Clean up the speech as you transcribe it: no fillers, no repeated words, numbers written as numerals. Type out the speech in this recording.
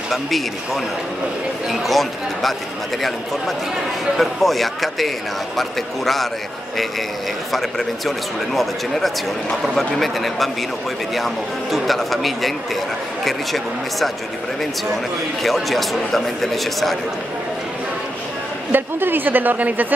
Bambini con incontri, dibattiti, materiale informativo, per poi a catena, a parte curare e fare prevenzione sulle nuove generazioni, ma probabilmente nel bambino poi vediamo tutta la famiglia intera che riceve un messaggio di prevenzione che oggi è assolutamente necessario. Dal punto di vista dell'organizzazione